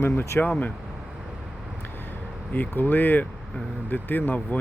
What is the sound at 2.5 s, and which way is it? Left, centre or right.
Speech, left.